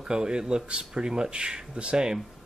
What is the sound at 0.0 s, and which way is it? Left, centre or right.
Speech, centre.